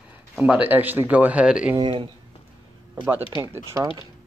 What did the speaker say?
I'm about to actually go ahead and we're about to paint the trunk.